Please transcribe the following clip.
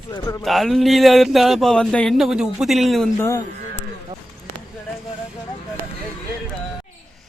தண்ணியில இருந்தாப்பா வந்தேன். என்ன கொஞ்சம் உப்பு தண்ணியில வந்தோம்.